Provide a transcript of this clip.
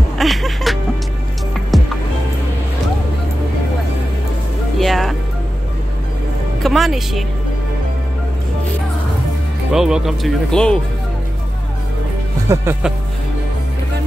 Yeah. Come on, Ishi. Well, welcome to Uniqlo.